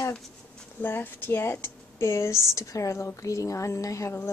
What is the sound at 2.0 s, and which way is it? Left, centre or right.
Speech, left.